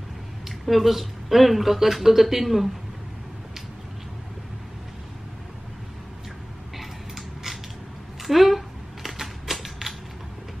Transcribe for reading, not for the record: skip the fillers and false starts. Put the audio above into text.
Tapos, ayun, gagatin mo.